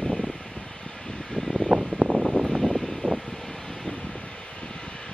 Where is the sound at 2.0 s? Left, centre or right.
Right.